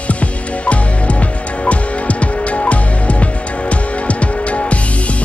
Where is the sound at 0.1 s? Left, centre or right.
Left.